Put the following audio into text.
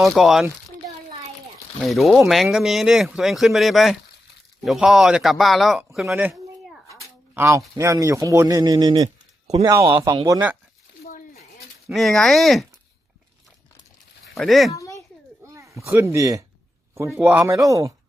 มาก่อน มันโดนอะไรอ่ะ ไม่รู้แมงก็มีดิตัวเองขึ้นไปดิไป เดี๋ยวพ่อจะกลับบ้านแล้วขึ้นมาดิ ไม่อยากเอา เอาเนี่ยมันมีอยู่ข้างบนนี่นี่นี่นี่คุณไม่เอาเหรอฝั่งบนเนี่ย บนไหนอ่ะ นี่ไง ไปดิ เอาไม่ถึงอ่ะ ขึ้นดิคุณกลัวทำไมลูก